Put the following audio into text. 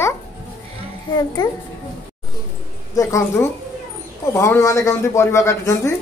ଦେଖନ୍ତୁ ମୋ ଭଉଣୀମାନେ କେମିତି ପରିବା କାଟୁଛନ୍ତି।